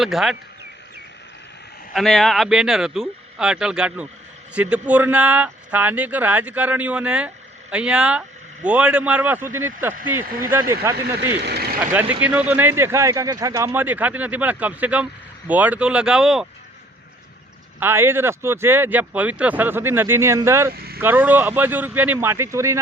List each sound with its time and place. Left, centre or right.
0.0 s speech: centre
1.9 s speech: centre
11.3 s vehicle: right
11.9 s speech: centre
17.7 s speech: centre